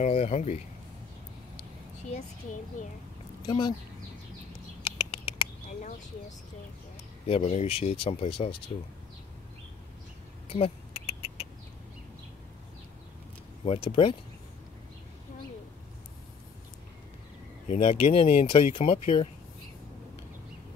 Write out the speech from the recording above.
All that hungry. She just came here. Come on. I know she just came here. Yeah, but maybe she ate someplace else too. Come on. You want the bread? Yummy. You're not getting any until you come up here.